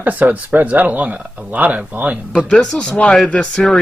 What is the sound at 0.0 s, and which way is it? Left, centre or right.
Speech, right.